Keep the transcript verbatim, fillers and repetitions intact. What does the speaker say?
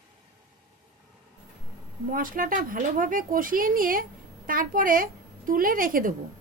মশলাটা ভালোভাবে কষিয়ে নিয়ে তারপরে তুলে রেখে দেবো।